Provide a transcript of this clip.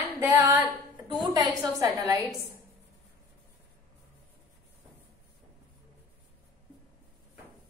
And there are two types of satellites.